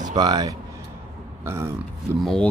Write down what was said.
By the mold.